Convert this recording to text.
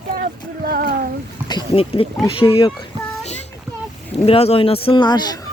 Pikniklik bir şey yok. Biraz oynasınlar.